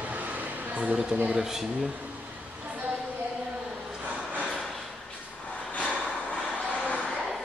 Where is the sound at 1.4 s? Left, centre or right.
Centre.